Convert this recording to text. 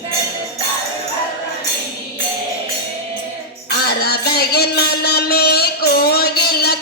அரபகின் மனமே கோயில.